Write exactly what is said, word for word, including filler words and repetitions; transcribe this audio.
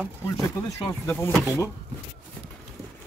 Full çakılıyız. Şu an su depomuz da dolu.